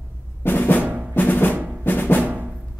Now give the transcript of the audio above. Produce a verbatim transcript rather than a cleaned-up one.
(no speech)